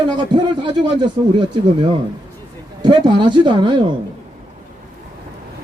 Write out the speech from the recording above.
나가 표를 다 주고 앉았어. 우리가 찍으면. 표 바라지도 않아요.